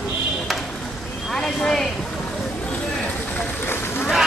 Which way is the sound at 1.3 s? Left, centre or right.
Centre.